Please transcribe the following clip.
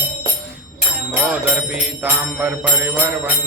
Lambodar Pitambar परिवर.